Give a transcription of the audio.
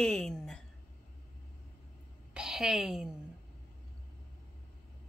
Pain. Pain.